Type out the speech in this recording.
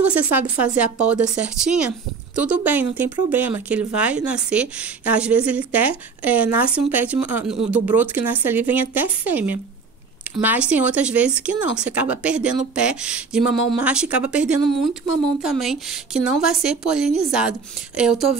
Você sabe fazer a poda certinha, tudo bem, não tem problema, que ele vai nascer. Às vezes ele até nasce um pé do broto que nasce ali, vem até fêmea. Mas tem outras vezes que não, você acaba perdendo o pé de mamão macho e acaba perdendo muito mamão também, que não vai ser polinizado. Eu tô